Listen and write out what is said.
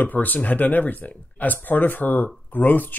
Person had done everything. As part of her growth